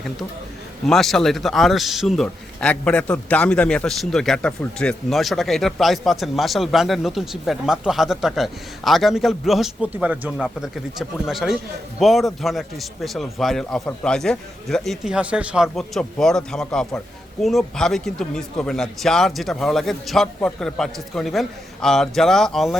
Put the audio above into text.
দেখেন তো মাশাআল্লাহ, এটা তো আরও সুন্দর। একবার এত দামি দামি এত সুন্দর গ্যাটা ফুল ড্রেস 900 টাকা এটার প্রাইস পাচ্ছেন। মার্শাল ব্র্যান্ডের নতুন শিপমেন্ট মাত্র 1000 টাকায়। আগামীকাল বৃহস্পতিবারের জন্য আপনাদেরকে দিচ্ছে পূর্ণিমা শাড়ি বড় ধরনের একটি special viral offer প্রাইজে, যেটা ইতিহাসের সর্বোচ্চ বড় ধামাকা অফার। কোনোভাবেই কিন্তু মিস করবেন না। যার যেটা ভালো লাগে ঝটপট করে পারচেস করে নেবেন। আর যারা অনলাইন